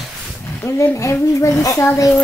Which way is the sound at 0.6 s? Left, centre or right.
Left.